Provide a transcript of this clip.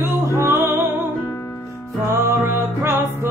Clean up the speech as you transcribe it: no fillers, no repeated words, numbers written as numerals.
Home, far across the